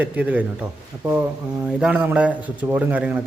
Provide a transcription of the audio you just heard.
Set ചെയ്ത് കഴിഞ്ഞു കേട്ടോ. അപ്പോൾ ഇതാണ് നമ്മുടെ സ്വിച്ച് ബോർഡും കാര്യങ്ങളൊക്കെ.